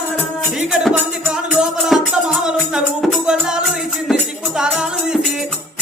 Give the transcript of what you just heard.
చీకటి బంది కాను లోపల అత్త మామలున్నారు. ఉప్పు గొల్లాలు తీసింది, సిక్కు తాళాలు తీసి.